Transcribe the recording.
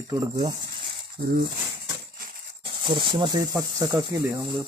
ഇട്ട് കൊടുക്കുക. ഒരു കുറച്ച് മറ്റേ പച്ചക്കക്കയില്ലേ, നമ്മൾ